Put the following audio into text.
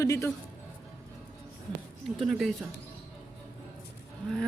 Dito. Ito na guys ah.